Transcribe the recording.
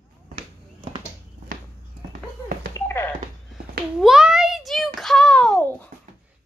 Why'd you call?